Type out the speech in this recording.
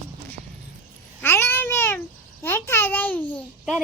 હાલો, અમે હેઠા જઈએ.